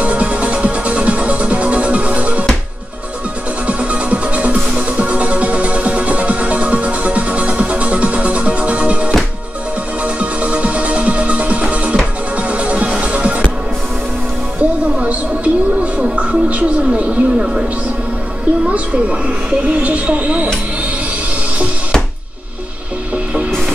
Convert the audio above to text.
They're the most beautiful creatures in the universe. You must be one. Maybe you just don't know it.